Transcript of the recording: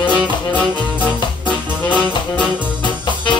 (no speech)